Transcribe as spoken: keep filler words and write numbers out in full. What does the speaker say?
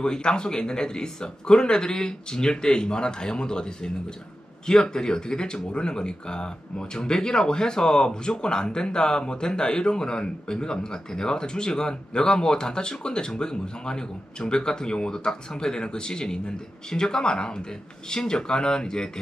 이 땅속에 있는 애들이 있어. 그런 애들이 진열대에 이만한 다이아몬드가 될 수 있는 거잖아. 기업들이 어떻게 될지 모르는 거니까 뭐 정백이라고 해서 무조건 안 된다 뭐 된다 이런 거는 의미가 없는 것 같아. 내가 봤을 때 주식은 내가 뭐 단타 칠 건데 정백이 무슨 상관이고, 정백 같은 경우도 딱 상폐되는 그 시즌이 있는데 신저가만 안 하면 돼. 신저가는 이제.